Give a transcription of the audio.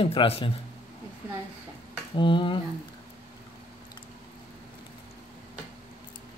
Interesting. It's nice. Yummy.